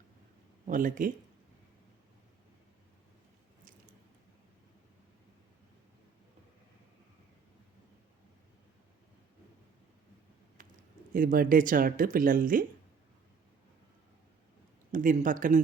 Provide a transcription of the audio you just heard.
వాళ్ళకి. ఇది birthday chart పిల్లలది. దీని పక్కన.